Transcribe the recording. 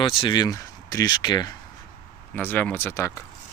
Році він трішки, назвемо це так,